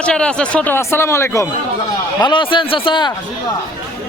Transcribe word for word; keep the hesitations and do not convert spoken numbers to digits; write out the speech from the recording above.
আছে ছোট। আসসালামু আলাইকুম, ভালো আছেন চাচা?